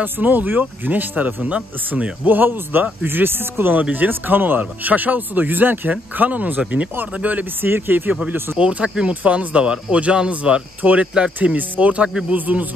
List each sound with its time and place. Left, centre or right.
0.0 s speech: right
2.2 s speech: right
7.6 s speech: right
8.5 s speech: centre